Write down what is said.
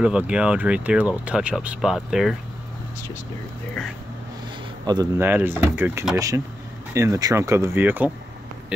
Bit of a gouge right there, a little touch-up spot there. It's just dirt there. Other than that, it is in good condition. In the trunk of the vehicle.